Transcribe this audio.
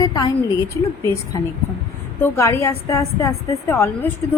Time লেগেছিল বেশ খানিকক্ষণ। তো গাড়ি আস্তে আস্তে আস্তে আস্তে অলমোস্ট।